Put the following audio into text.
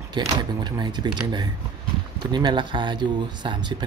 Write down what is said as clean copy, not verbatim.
ແກະໃຫ້ເບິ່ງວ່າທາງໃນຈະເປັນຈັ່ງໃດ. ໂຕນີ້ແມ່ນລາຄາຢູ່ 30,000